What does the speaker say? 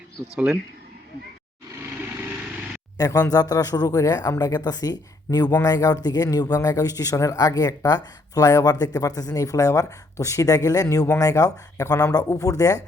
তো চলেন। এখন যাত্রা শুরু করে আমরা গেতাছি নিউ বঙ্গাইগাঁওর দিকে। নিউ বঙ্গাইগাঁও স্টেশনের আগে একটা ফ্লাইওভার দেখতে পারতেছেন, এই ফ্লাইওভার। তো সিধা গেলে নিউ বঙ্গাইগাঁও। এখন আমরা উপর দিয়ে।